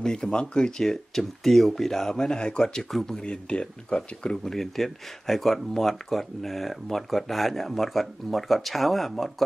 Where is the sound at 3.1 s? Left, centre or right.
Centre.